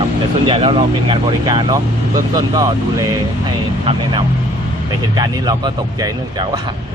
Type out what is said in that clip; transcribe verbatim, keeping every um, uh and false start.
แต่ส่วนใหญ่แล้วเราเป็นงานบริการเนาะเบื้องต้นก็ดูแลให้คำแนะนำแต่เหตุการณ์นี้เราก็ตกใจเนื่องจากว่า